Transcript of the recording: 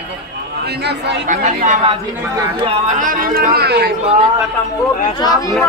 आवाज ही नहीं देती, आवाज।